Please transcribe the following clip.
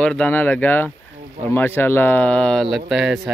और दाना लगा और माशाल्लाह लगता है।